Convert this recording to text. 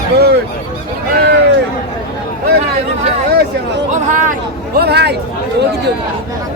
ও ভাই, ও ভাই, ও।